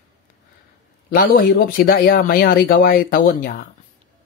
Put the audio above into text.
Lalu hirup sida iya maya hari gawai taun nya.